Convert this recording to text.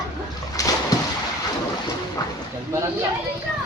Jalbarang.